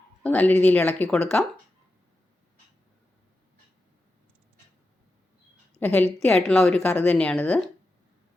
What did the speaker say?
നല്ല രീതിയിൽ ഇളക്കി കൊടുക്കാം. ഹെൽത്തി ആയിട്ടുള്ള ഒരു കറി തന്നെയാണിത്.